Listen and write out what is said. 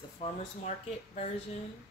The farmer's market version.